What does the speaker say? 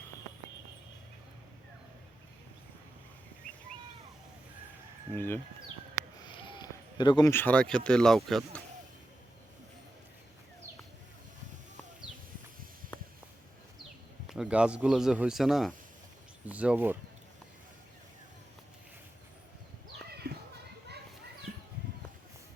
এরকম সারা খেতে লাউ ক্ষেত। গাছগুলো যে হয়েছে না, জবর।